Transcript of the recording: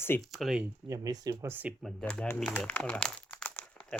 10ก็เลยยังไม่ซื้อเพราะ10เหมือนจะได้ไม่เยอะเท่าไหร่ แต่